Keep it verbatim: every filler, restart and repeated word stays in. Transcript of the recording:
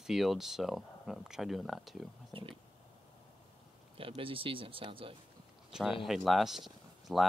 Fields, so I'm gonna try doing that too, I think. Got a busy season, it sounds like. Try, yeah. Hey, last last.